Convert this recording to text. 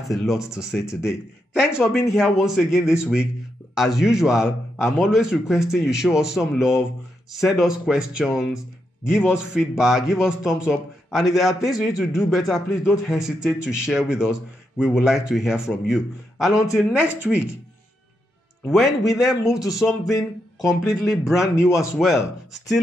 A lot to say today. Thanks for being here once again this week. As usual, I'm always requesting you show us some love, send us questions, give us feedback, give us thumbs up. And if there are things we need to do better, please don't hesitate to share with us. We would like to hear from you. And until next week, when we then move to something completely brand new as well, still.